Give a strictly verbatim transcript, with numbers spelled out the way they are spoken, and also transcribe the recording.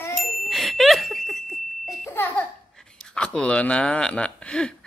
Allah, nak, nak.